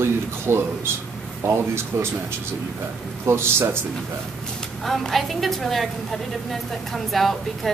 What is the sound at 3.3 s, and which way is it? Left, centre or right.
Speech, right.